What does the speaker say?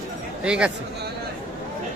ঠিক আছে।